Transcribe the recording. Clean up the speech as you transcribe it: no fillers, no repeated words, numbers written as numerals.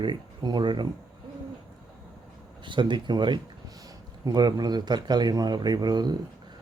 உங்களிடம் சந்திக்கும் வரை உங்களிடமிருந்து தற்காலிகமாக விடைபெறுவது.